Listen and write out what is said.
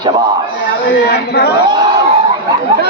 शाबास.